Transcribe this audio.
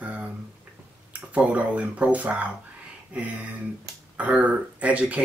photo and profile, and her education.